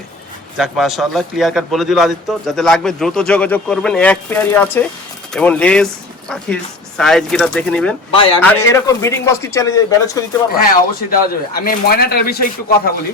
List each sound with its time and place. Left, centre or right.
0.5 s a man's voice: centre
8.1 s a man's voice: centre
10.7 s speech: left